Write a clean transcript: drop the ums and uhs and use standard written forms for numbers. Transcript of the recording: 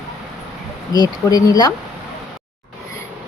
Great করে নিলাম।